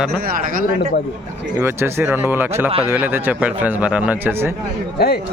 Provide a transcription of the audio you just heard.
ఇవి వచ్చేసి 2,10,000 అయితే చెప్పాడు ఫ్రెండ్స్. మరి అన్న వచ్చేసి.